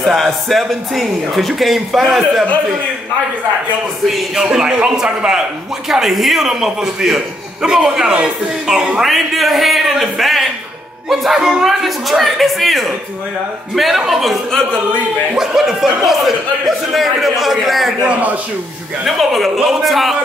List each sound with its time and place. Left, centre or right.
0.0 s a man's voice: centre
4.4 s speech: centre
9.0 s a man's voice: centre
19.0 s a man's voice: centre